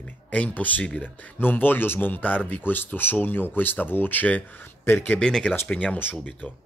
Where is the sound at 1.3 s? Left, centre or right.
Left.